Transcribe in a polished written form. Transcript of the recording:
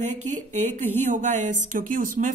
है कि एक ही होगा एस, क्योंकि उसमें।